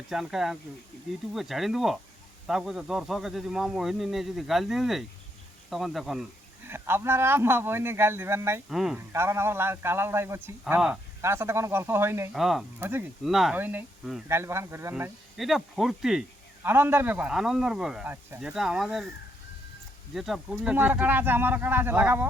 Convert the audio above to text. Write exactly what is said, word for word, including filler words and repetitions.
চান খায় ইউটিউবে ছাড়িয়ে দেবো, তারপর তো দর্শকে যদি মা মোহিনী নিয়ে যদি গাল দিয়ে দেয় তখন দেখুন। আপনারা মা বহিনী গাল দিবেন নাই, হুম কারণ আমরা লা- কালা লড়াই করছি। হ্যাঁ। কার সাথে কোনো গল্প হয় নাই। হ্যাঁ। হচ্ছে কি? না। হয় নাই। হুম। গাল বাগান করবেন নাই। এটা ফুর্তি, আনন্দের ব্যাপার। আনন্দের ব্যাপার। আচ্ছা। যেটা আমাদের যেটা পুরুলিয়া তোমার কাড়া আছে, আমার কাড়া আছে, লাগাবো।